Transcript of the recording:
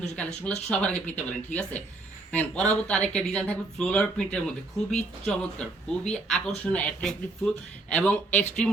কালেকশনগুলো সবার আগে পেতে পারেন, ঠিক আছে? দেখেন, পরবর্তী আরেকটা ডিজাইন থাকবে ফ্লোরাল প্রিন্টের মধ্যে, খুবই চমৎকার, খুবই আকর্ষণীয়, অ্যাট্রাকটিভ ফুল এবং এক্সট্রিম।